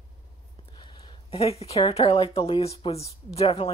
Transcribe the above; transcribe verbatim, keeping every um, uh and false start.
I think the character I liked the least was definitely